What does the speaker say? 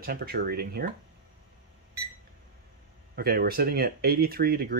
Temperature reading here. Okay, we're sitting at 83 degrees.